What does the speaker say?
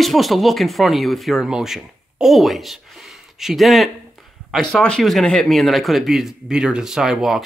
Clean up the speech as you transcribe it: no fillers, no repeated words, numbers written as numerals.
You're supposed to look in front of you if you're in motion. Always. She didn't. I saw she was going to hit me, and then I couldn't beat her to the sidewalk.